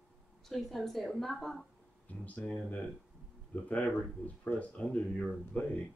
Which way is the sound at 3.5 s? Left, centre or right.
Left.